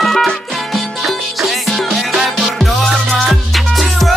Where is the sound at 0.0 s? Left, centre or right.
Centre.